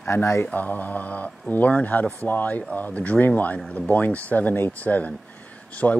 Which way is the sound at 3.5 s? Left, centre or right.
Centre.